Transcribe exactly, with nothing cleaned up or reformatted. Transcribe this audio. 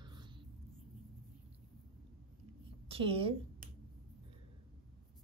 iki.